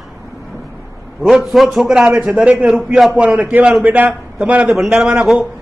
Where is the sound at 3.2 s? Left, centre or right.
Centre.